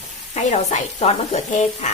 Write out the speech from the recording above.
ให้เราใส่ซอสมะเขือเทศค่ะ